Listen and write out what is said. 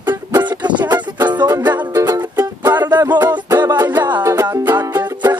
Música xa está a sonar, pararemos de bailar ata que.